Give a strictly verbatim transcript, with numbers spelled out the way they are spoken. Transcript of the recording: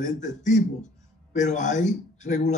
Diferentes tipos, pero hay regulaciones.